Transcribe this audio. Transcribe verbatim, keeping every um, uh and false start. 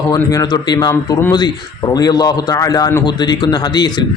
അൻഹുവിനെ തൊട്ട് ഇമാം തുർമുദി റളിയല്ലാഹു തആല അൻഹു ഉദ്ധരിക്കുന്ന ഹദീസിൽ.